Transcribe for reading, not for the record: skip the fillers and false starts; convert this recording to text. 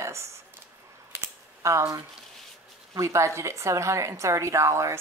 We budgeted $730.